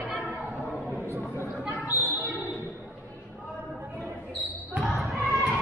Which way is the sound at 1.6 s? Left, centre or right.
Right.